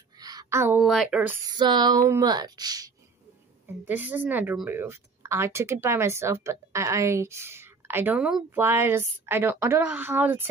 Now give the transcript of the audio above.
I like her so much. And this is another move. I took it by myself, but I don't know why I don't know how to